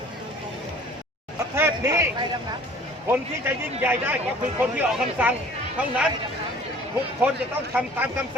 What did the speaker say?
ประเทศนี้ คนที่จะยิ่งใหญ่ได้ก็คือคนที่ออกคำสั่งเท่านั้น ทุกคนจะต้องทำตามคำสั่ง